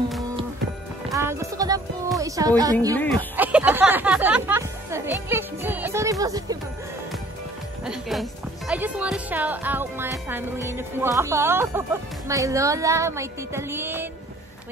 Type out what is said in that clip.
Gusto ko lang po i-shout Oy, out English! English, please. Sorry po, sorry po. Okay. I just want to shout out my family in the Philippines. My Lola, my Tita Lynn,